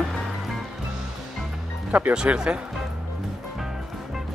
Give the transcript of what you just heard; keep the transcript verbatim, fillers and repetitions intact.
Κάποιος ήρθε.